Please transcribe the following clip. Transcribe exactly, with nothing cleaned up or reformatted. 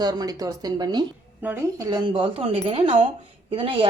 Serve ಮಾಡಿ ತೋರಿಸ್ತೀನಿ ಬನ್ನಿ. ನೋಡಿ, ಇಲ್ಲೊಂದು ಬೌಲ್ ತೊಗೊಂಡಿದ್ದೀನಿ. ನಾವು ಇದನ್ನು.